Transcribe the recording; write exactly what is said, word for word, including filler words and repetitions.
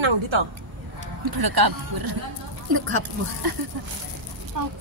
Nang ndi to? Udah kabur. Udah kabur.